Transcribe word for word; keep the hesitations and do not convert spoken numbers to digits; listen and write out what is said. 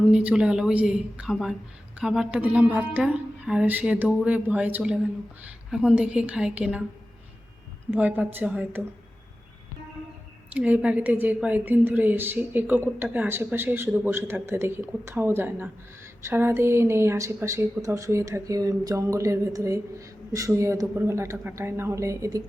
উনি চলে গেল। ওই যে খাবার, খাবারটা দিলাম ভাতটা, আর সে দৌড়ে ভয়ে চলে গেল। এখন দেখি খায় কিনা, ভয় পাচ্ছে হয়তো। এই বাড়িতে যে কয়েকদিন ধরে এসেছি, এই কুকুরটাকে আশেপাশেই শুধু বসে থাকতে দেখি, কোথাও যায় না। সারাদিন এই আশেপাশে কোথাও শুয়ে থাকে, ওই জঙ্গলের ভেতরে শুয়ে দুপুরবেলাটা কাটায়, না হলে এদিক।